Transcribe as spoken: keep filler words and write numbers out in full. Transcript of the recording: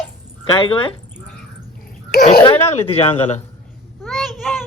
काय ग बाय, हे काय लागले तिच्या अंगाला?